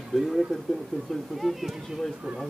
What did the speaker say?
Dar eu cred că când făcut că așa ceva îi spun.